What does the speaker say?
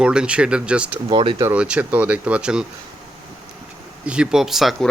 Golden শেডের just বডিটা রয়েছে। তো দেখতে পাচ্ছেন hip hop sakura.